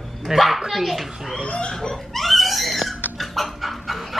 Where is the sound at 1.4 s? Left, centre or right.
Left.